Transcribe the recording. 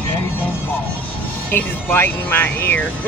He's biting my ear.